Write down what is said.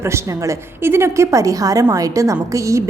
പ്രശ്നങ്ങൾ, ഇതിനൊക്കെ പരിഹാരമായിട്ട് നമുക്ക് ഈ